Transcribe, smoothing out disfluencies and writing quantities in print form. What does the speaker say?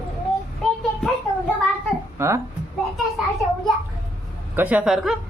हा, कशासारखं?